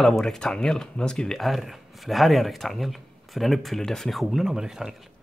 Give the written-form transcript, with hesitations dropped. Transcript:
Vår rektangel, den skriver vi R. För det här är en rektangel. För den uppfyller definitionen av en rektangel.